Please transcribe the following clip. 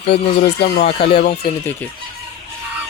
হাফেজ নজরুল ইসলাম, নোয়াখালী এবং ফেনী থেকে।